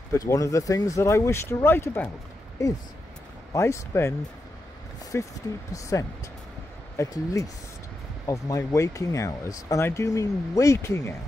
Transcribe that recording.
But one of the things that I wish to write about is I spend 50% at least of my waking hours, and I do mean waking